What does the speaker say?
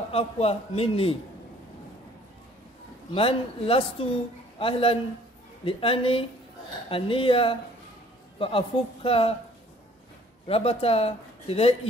Aqwa minni man lastu ahlan liani aniya fa afuka rabata.